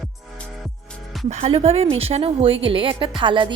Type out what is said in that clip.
ভালোভাবে মেশানো হয়ে গেলে একটা থালা দিয়ে।